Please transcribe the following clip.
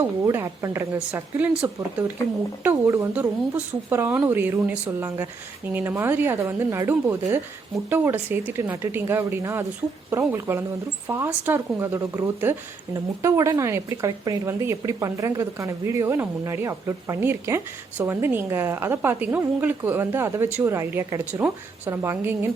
ஓடு ஆட் பண்ணுறேங்க. சக்குலன்ஸை பொறுத்த வரைக்கும் முட்டை ஓடு வந்து ரொம்ப சூப்பரான ஒரு எருன்னே சொல்லாங்க. நீங்கள் இந்த மாதிரி அதை வந்து நடும்போது முட்டை ஓடை சேர்த்துட்டு நட்டுட்டீங்க அப்படின்னா அது சூப்பராக உங்களுக்கு வளர்ந்து வந்துடும். ஃபாஸ்ட்டாக இருக்குங்க அதோட க்ரோத்து. இந்த முட்டை ஓடை நான் எப்படி கலெக்ட் பண்ணிட்டு வந்து எப்படி பண்ணுறேங்கிறதுக்கான வீடியோவை நான் முன்னாடியே அப்லோட் பண்ணியிருக்கேன். ஸோ வந்து நீங்கள் அதை பார்த்தீங்கன்னா உங்களுக்கு வந்து அதை வச்சு ஒரு ஐடியா கிடச்சிரும். ஸோ நம்ம அங்கே இங்கேன்னு.